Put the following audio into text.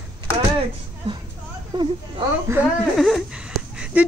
Thanks. Oh, thanks. Did